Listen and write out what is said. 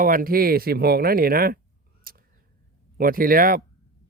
วันที่ 16นะนี่นะ งวดที่แล้ว